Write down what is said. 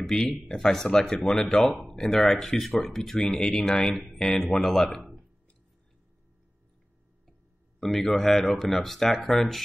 Be if I selected one adult and their IQ score is between 89 and 111. Let me go ahead, open up StatCrunch,